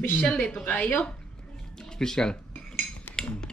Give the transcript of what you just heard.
Special dito kayo. Special.